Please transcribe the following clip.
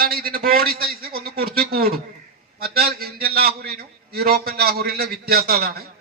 ഇതിന്റെ body size ഒന്ന് കുറച്ച് കൂടും. മറ്റേ ഇന്ത്യൻ ലാഹോറിനും യൂറോപ്യൻ ലാഹോറിലെ വ്യത്യാസം അതാണ്.